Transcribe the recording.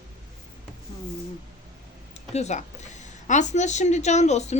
Güzel. Aslında şimdi can dostum.